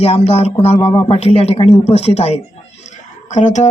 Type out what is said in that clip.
आमदार कुणालबाबा पाटील या ठिकाणी उपस्थित आहेत. खरं तर.